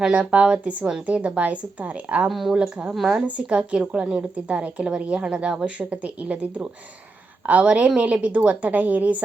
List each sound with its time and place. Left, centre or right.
0.1 s speech: right
2.2 s speech: centre
2.6 s speech: right
2.9 s speech: centre
3.2 s speech: right